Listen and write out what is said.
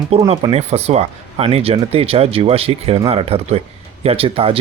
संपूर्णपणे फसवा आणि जनतेच्या जीवाशी खेळणारा ठरतोय. याचे ताजे.